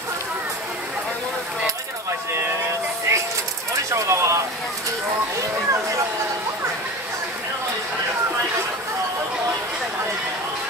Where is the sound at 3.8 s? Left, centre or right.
Right.